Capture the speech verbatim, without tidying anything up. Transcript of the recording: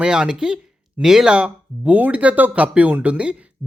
సమయానికి నేల బూడిదతో కప్పి ఉంటుంది.